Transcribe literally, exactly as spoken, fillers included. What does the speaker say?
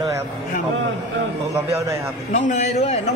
ด้วยครับขอบคุณผมขอบเบี้ยวด้วยครับ น้องเนยด้วยน้อง